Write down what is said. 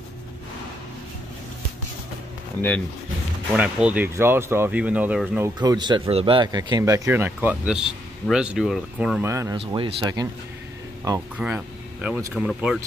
And then when I pulled the exhaust off, even though there was no code set for the back, I came back here and I caught this residue out of the corner of my eye, and I was like, wait a second. Oh crap, that one's coming apart.